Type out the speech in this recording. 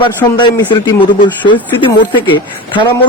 সন্ধ্যায় মিছিলটি মধুপুর শহীদ স্মৃতি মোড় থেকে থানা মোড়।